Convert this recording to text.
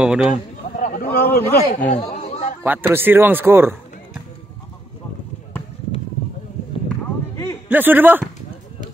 Padung. 4-0 ang score. Lah sudah ba?